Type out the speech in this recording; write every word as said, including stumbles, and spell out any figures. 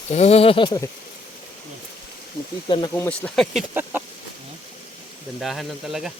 Muntikan na akong maslide. Dandahan lang talaga.